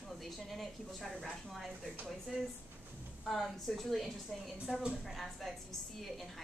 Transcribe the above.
Rationalization in it. People try to rationalize their choices. So it's really interesting in several different aspects. You see it in high